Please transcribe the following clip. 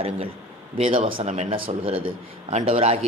பாருங்கள், வேதவசனம் என்ன சொல்கிறது? ஆண்டவராகிய